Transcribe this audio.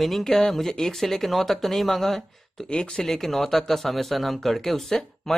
Meaning क्या है, मुझे 1 से लेकर 9 तक तो नहीं मांगा है, तो 1 से लेकर 9 तक का समेशन हम करके उससे।